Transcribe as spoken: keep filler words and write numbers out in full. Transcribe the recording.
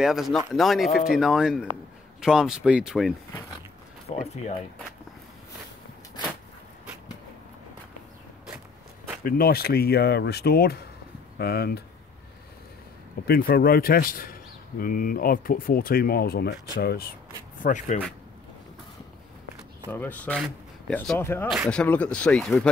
We have a nineteen fifty-nine uh, Triumph Speed Twin. five T eight. Been nicely uh, restored, and I've been for a road test, and I've put fourteen miles on it, so it's fresh build. So let's um, yeah, start it up. Let's have a look at the seats. We